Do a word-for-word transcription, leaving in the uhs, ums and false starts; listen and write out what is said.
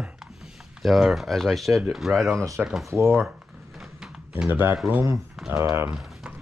They're, as I said, right on the second floor in the back room. Um,